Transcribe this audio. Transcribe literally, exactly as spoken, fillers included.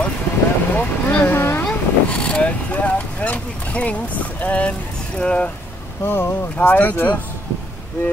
Remember? Mm-hmm. And there are twenty kings and uh, Oh, oh, the Kaiser. Statues.